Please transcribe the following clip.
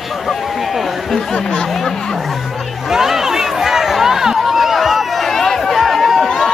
People are losing their.